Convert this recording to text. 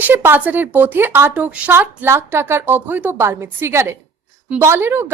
পাচারের পথে আটক 60 লাখ টাকার অবৈধ বার্মিজ সিগারেট। বলেরো।